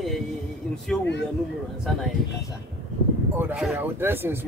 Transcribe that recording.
Nsuo wɔ yɛn anum ansa na yɛkasa. Oh, da ya o dressing.